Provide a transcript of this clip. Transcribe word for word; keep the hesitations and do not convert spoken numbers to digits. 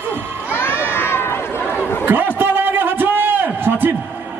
कस्तो लाग्यो हजुर? साँच्ची।